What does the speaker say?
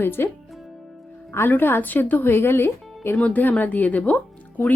হয়েছে। আলুটা আধ সেদ্ধ হয়ে গেলে এর মধ্যে আমরা দিয়ে দেব 20